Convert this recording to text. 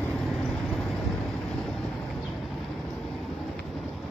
(no speech)